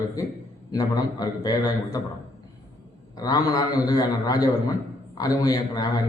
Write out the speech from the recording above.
இந்த படம் அவருக்கு பெயர் வாங்கி கொடுத்த படம். ராமநாராயண உதவியாளர் ராஜவர்மன் அறிமுக இயக்குநராக.